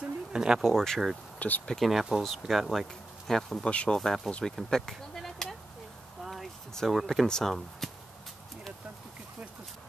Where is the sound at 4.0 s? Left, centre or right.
Centre.